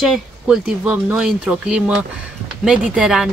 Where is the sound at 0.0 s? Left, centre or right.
Centre.